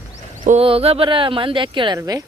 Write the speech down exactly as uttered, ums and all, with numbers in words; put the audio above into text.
ಹೋಗ ಬರ ಮಂದಿ ಯಾಕೆ ಕೇಳಾರ ಬೇ?